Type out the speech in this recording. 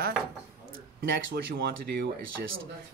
Next, what you want to do is just